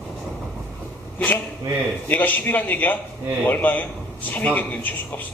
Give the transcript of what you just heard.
그죠? 네. 얘가 10이란 얘기야? 네. 얼마예요? 3이겠네요, 최소값은.